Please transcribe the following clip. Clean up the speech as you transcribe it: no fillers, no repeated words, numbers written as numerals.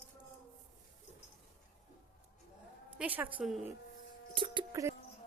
এই শাকচুন্নি টুক টুক করে।